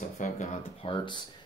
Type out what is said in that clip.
I've got the parts.